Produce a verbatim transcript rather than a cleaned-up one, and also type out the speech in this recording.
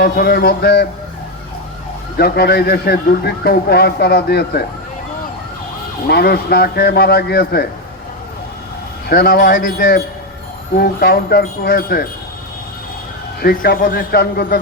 বছরের মধ্যে যখন এই দেশে দুর্ভিক্ষ উপহার তারা দিয়েছে, মানুষ না খেয়ে মারা গিয়েছে, সেনাবাহিনীতে কু কাউন্টার কু হয়েছে, শিক্ষা প্রতিষ্ঠানগুলো।